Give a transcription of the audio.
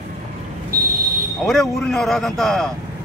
ಅವರೇ ಊರಿನವರಾದಂಥ.